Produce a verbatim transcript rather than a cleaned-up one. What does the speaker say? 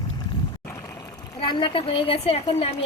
রান্নাটা হয়ে গেছে, এখন আমি।